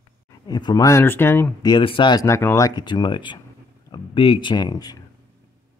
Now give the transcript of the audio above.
And from my understanding, the other side's not going to like it too much. A big change.